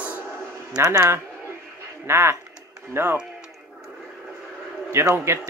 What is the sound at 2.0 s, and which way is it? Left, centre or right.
Speech, right.